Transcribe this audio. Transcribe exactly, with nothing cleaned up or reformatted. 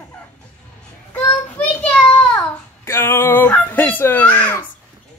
Go Pacers! Go Pacers!